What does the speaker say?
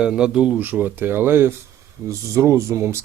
Надолужувати, але з розумом.